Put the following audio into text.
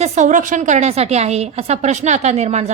संरक्षण करण्यासाठी आहे, असा प्रश्न आता निर्माण झाला.